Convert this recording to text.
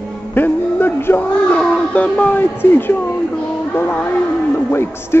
In the jungle, the mighty jungle, the lion wakes.